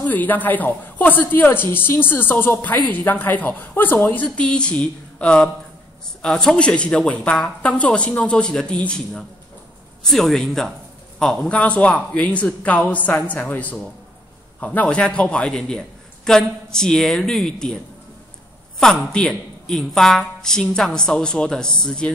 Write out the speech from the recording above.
血期当开头，或是第二期心室收缩排血期当开头？为什么是第一期充血期的尾巴当做心动周期的第一期呢？是有原因的。好，我们刚刚说啊，原因是高三才会说。好，那我现在偷跑一点点，跟节律点放电引发心脏收缩的时间。